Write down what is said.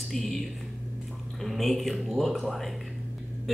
Steve and make it look like.